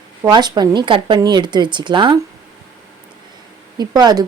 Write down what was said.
Wash பண்ணி cut பண்ணி எடுத்து வச்சுக்கலாம். இப்போ அது